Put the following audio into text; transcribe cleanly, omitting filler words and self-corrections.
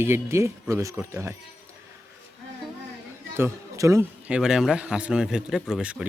Gate দিয়ে প্রবেশ করতে হয়। তো চলুন এবারে আমরা আশ্রমের ভেতরে প্রবেশ করি।